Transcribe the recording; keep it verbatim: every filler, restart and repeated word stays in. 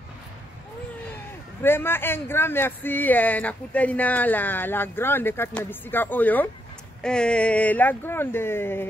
Vraiment un grand merci. Eh, nakutani na la, la grande kati na bisika oyo, eh, la grande.